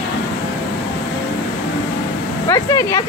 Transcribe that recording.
Roxanne, you have